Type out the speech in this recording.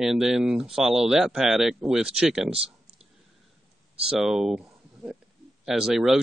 And then follow that paddock with chickens. So as they